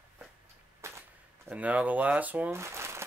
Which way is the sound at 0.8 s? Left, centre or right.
Right.